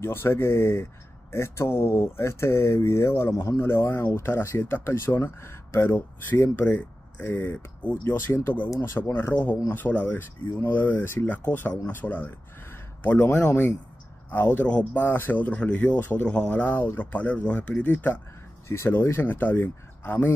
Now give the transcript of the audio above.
Yo sé que este video a lo mejor no le van a gustar a ciertas personas, pero siempre yo siento que uno se pone rojo una sola vez y uno debe decir las cosas una sola vez. Por lo menos a mí, a otros bases, otros religiosos, otros babalaos, otros paleros, otros espiritistas, si se lo dicen está bien. A mí.